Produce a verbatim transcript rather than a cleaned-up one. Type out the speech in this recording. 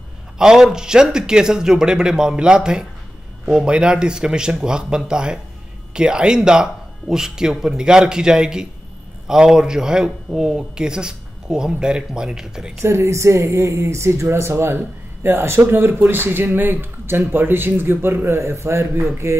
और चंद केसेस जो बड़े बड़े मामलात हैं वो माइनॉरिटीज़ कमीशन को हक बनता है कि आइंदा उसके ऊपर निगाह रखी जाएगी और जो है वो केसेस को हम डायरेक्ट मॉनिटर करेंगे। सर, इससे इससे जुड़ा सवाल, अशोक नगर पुलिस स्टेशन में चंद पॉलिटिशियंस के ऊपर F I R भी होके।